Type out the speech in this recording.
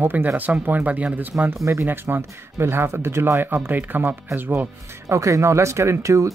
Hoping that at some point by the end of this month, or maybe next month, we'll have the July update come up as well. Okay, now let's get into